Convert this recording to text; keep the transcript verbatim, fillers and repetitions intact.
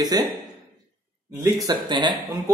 से लिख सकते हैं, उनको।